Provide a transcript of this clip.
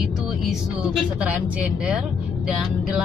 Itu isu kesetaraan gender dan.